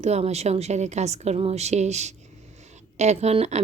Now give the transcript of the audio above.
তো আমার সংসারে কাজকর্ম শেষ। এখন।